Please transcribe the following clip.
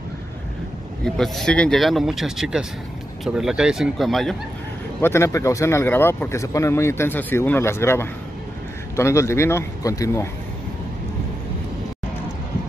Y pues siguen llegando muchas chicas sobre la calle 5 de Mayo. Voy a tener precaución al grabar porque se ponen muy intensas si uno las graba. Tu amigo el Divino continuó.